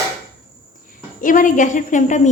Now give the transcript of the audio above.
এবারে গ্যাসের ফ্লেমটা